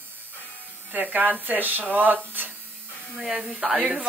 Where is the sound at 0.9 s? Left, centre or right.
Right.